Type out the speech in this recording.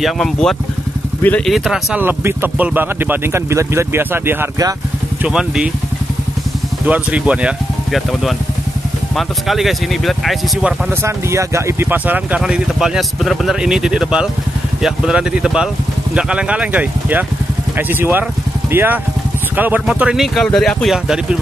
Yang membuat biled ini terasa lebih tebal banget dibandingkan biled-biled biasa di harga cuman di 200 ribuan ya. Lihat teman-teman. Mantap sekali guys ini biled ICC War. Pantesan dia gaib di pasaran karena titik tebalnya bener-bener ini titik tebal ya, beneran titik tebal, nggak kaleng-kaleng coy ya. ICC War dia kalau buat motor ini, kalau dari aku ya, dari